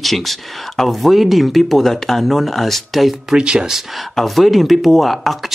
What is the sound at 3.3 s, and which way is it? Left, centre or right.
Speech, centre.